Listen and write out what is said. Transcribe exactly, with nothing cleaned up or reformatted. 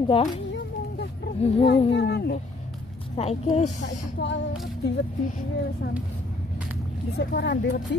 Munggah. Iya, munggah lho. Saiki wis Saiki kok wedi-wedi piye wisan. Dhisik kok ora ndek wedi.